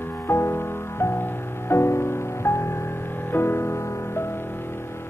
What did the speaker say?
(no speech)